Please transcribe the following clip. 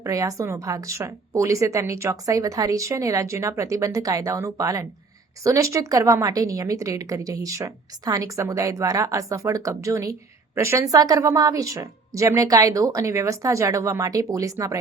પ્રયાસોનો ભાગ છે. પોલીસે તેમની ચોકસાઈ વધારી છે અને રાજ્યના પ્રતિબંધ કાયદાઓનું પાલન સુનિશ્ચિત કરવા માટે નિયમિત રેડ કરી રહી છે. સ્થાનિક સમુદાય દ્વારા આ સફળ કબજોની પ્રશંસા કરવામાં આવી છે, જેમણે કાયદો અને વ્યવસ્થા જાળવવા માટે પોલીસના